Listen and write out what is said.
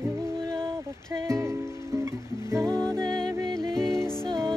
Jorda var til. La det bli lys og.